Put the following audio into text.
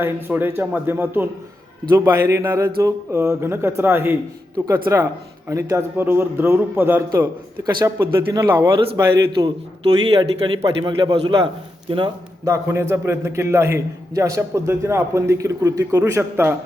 आहे. सोड्याच्या माध्यमातून जो बाहेर येणारा जो घनकचरा आहे तो कचरा आणि त्याचबरोबर द्रवरूप पदार्थ ते कशा पद्धतीनं लावारच बाहेर येतो तोही या ठिकाणी पाठीमागल्या बाजूला तिनं दाखवण्याचा प्रयत्न केलेला आहे. म्हणजे अशा पद्धतीनं आपण देखील कृती करू शकता.